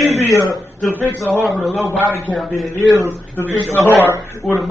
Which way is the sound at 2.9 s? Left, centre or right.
Left.